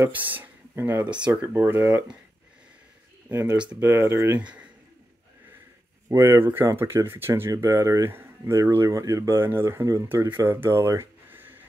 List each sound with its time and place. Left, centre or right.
0.2 s speech: right
3.3 s speech: right
4.4 s speech: centre
6.0 s speech: right
9.7 s speech: right
10.0 s speech: right
11.2 s a sound: right